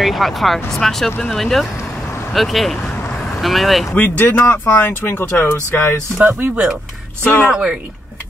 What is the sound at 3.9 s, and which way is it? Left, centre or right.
Speech, left.